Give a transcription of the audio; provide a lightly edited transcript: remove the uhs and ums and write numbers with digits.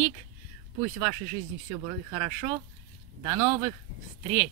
Пусть в вашей жизни все будет хорошо. До новых встреч!